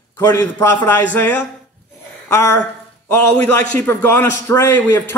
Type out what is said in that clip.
According to the prophet Isaiah, all we like sheep have gone astray. We have turned.